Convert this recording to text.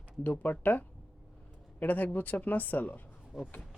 দোপাট্টা, এটা থাকবে হচ্ছে আপনার সালোয়ার। ওকে।